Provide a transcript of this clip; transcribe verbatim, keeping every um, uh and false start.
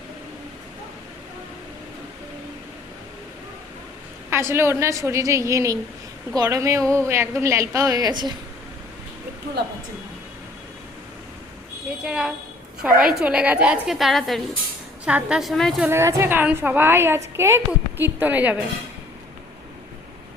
আসলে ওর না শরীরে ইয়ে নেই, গরমে ও একদম ল্যালপা হয়ে গেছে। একটু লাফাচ্ছে না। বেচারা সবাই চলে গেছে আজকে তাড়াতাড়ি, সাতটার সময় চলে গেছে, কারণ সবাই আজকে কীর্তনে যাবে।